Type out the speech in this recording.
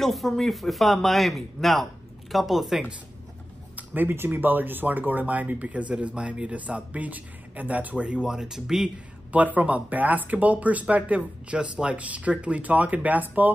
For me if I'm Miami. Now, a couple of things. Maybe Jimmy Butler just wanted to go to Miami because it is Miami, it is South Beach, and that's where he wanted to be. But from a basketball perspective, just like strictly talking basketball,